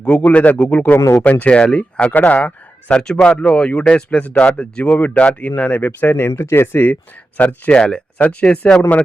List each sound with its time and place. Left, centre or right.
0.0 s speech: centre
0.9 s speech: left
1.2 s speech: left